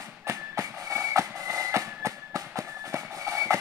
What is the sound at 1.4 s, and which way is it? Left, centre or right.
Fireworks, right.